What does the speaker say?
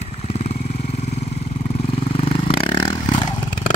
(no speech)